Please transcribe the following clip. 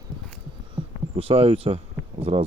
Кусаються, зразу.